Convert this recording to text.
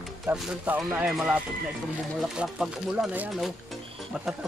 3 taon na eh, malapit na itong bumulaklak pag umulan, ayan oh. Matatag.